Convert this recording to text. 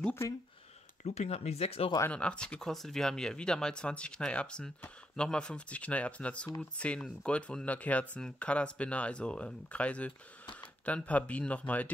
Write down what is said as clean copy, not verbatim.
Looping. Looping hat mich 6,81 € gekostet. Wir haben hier wieder mal 20 Knallerbsen, nochmal 50 Knallerbsen dazu, 10 Goldwunderkerzen, Color Spinner, also Kreisel, dann ein paar Bienen nochmal.